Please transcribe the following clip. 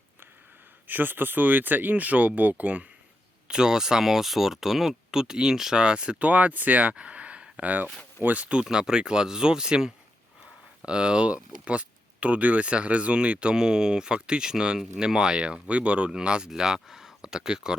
Що стосується іншого боку цього самого сорту, ну, тут інша ситуація. Ось тут, наприклад, зовсім потрудилися гризуни, тому фактично немає вибору у нас для таких.